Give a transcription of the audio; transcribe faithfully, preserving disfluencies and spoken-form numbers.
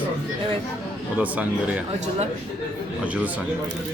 Evet. O da sangria. Acılı. Acılı sangria.